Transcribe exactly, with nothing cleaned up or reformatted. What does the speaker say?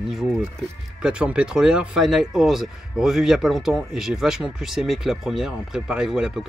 Niveau euh, plateforme pétrolière. Final Hours, revu il y a pas longtemps et j'ai vachement plus aimé que la première, hein. Préparez-vous à l'apocalypse.